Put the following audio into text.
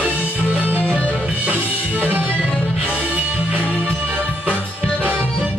(no speech)